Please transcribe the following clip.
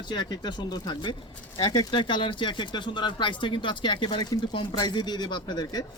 চেয়ে এক একটা সুন্দর থাকবে, এক একটা কালার চেয়ে এক একটা সুন্দর। আর প্রাইসটা কিন্তু আজকে একেবারে কিন্তু কম প্রাইসে দিয়ে দেবো আপনাদেরকে।